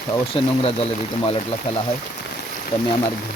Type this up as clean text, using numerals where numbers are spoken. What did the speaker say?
অবশ্যই নোংরা জলের দিকে ময়লা টয়লা ফেলা হয়। তো আমি আমার।